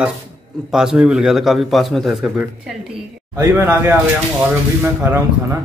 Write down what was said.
पास में ही मिल गया था, काफ़ी पास में था इसका पेड़। चल ठीक है। अभी मैं नहा के आ गया हूँ और अभी मैं खा रहा हूँ खाना।